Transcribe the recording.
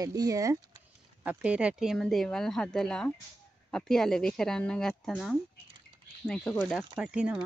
වැඩිය අපේ රටේම දේවල් හදලා අපි අලෙවි කරන්න ගත්තා නම් මේක ගොඩක් වටිනවා.